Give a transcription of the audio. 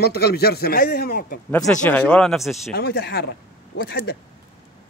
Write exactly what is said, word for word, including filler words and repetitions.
المنطقة المجرثمه. هذه معقم. نفس الشيء هي والله نفس الشيء. المويه الحارة واتحدى.